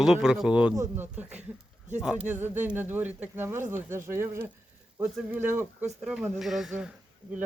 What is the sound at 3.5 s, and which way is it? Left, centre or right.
Speech, right.